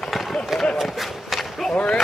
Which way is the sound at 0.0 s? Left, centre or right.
Centre.